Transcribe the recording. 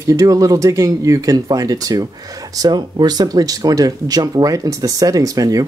If you do a little digging, you can find it too. So we're simply just going to jump right into the settings menu.